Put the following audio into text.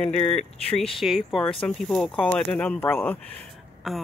Tree shape, or some people will call it an umbrella.